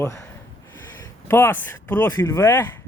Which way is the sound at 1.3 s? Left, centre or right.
Left.